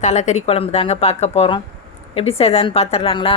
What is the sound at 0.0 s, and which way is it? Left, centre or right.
A woman's voice, left.